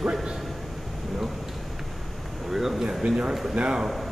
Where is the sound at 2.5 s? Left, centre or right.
Centre.